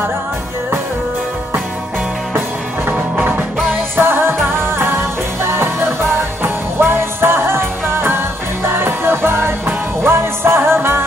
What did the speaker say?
On you.